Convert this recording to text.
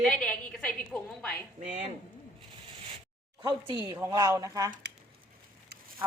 ได้แดงอีกก็ใส่พริกผงลงไป แมน ข้าวจี่ของเรานะคะ